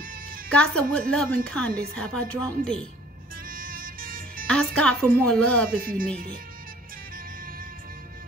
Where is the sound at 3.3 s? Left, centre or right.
Right.